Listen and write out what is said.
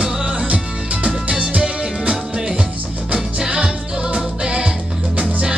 Has taken my place. When times go bad, when times.